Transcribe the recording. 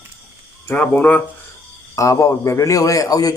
นะครับผมเนาะ เว้าแบบเร็วๆ เลย เอา